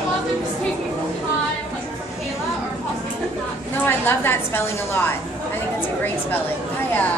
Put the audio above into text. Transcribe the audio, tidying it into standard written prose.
Just taking time for Kayla or possibly not. No, I love that spelling a lot. I think that's a great spelling. Kaya.